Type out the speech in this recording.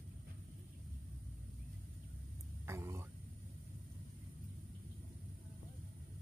Ăn rồi.